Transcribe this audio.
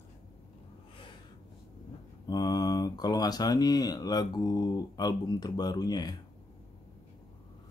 Kalau nggak salah ini lagu album terbarunya ya.